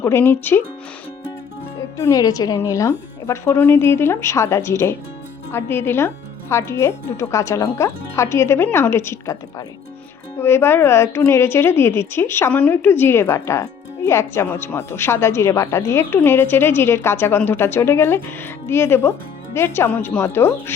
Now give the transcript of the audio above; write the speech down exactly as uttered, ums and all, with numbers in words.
করে নিচ্ছি। একটু নেড়ে চেড়ে নিলাম। এবার ফোড়নে দিয়ে দিলাম সাদা জিরে, আর দিয়ে দিলাম ফাটিয়ে দুটো কাঁচা লঙ্কা। ফাটিয়ে দেবেন, না হলে ছিটকাতে পারে। তো এবার একটু নেড়ে চেড়ে দিয়ে দিচ্ছি সামান্য একটু জিরে বাটা, এই এক চামচ মতো সাদা জিরে বাটা দিয়ে একটু নেড়ে চেড়ে জিরের কাঁচা গন্ধটা চলে গেলে দিয়ে দেবো দেড় চামচ মতো।